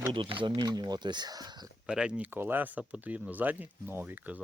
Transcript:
Будуть замінюватись передні колеса потрібно, задні нові, казав.